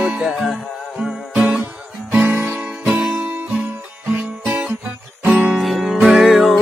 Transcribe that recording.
त्यहाँ। तिम्रै।